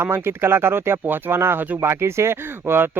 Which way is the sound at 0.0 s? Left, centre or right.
Right.